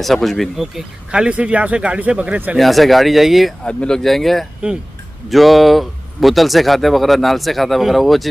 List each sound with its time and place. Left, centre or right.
0.0 s speech: centre
1.1 s speech: right
2.5 s speech: centre
3.6 s speech: centre
4.0 s speech: centre